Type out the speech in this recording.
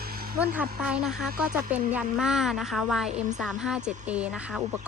รุ่นถัดไปนะคะก็จะเป็นยันม่านะคะ YM357A นะคะ อุปก